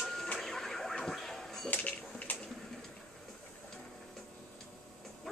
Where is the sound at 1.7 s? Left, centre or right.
Left.